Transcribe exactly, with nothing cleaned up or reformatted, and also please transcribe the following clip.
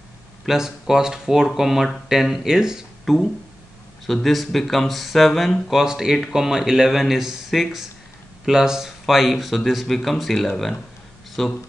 plus cost four comma ten is two. So this becomes seven, cost eight comma eleven is six plus five, so this becomes eleven. So